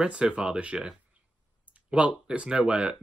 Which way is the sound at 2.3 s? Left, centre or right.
Centre.